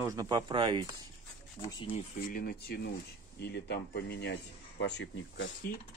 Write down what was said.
Нужно поправить гусеницу или натянуть, или там поменять подшипник катки.